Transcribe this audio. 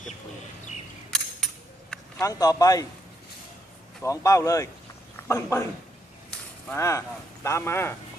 เก็บปืน ครั้งต่อไป สองเป้าเลย ปึ้งปึ้ง มาตามมา